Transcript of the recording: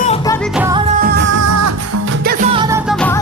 कर जाना। के सारा।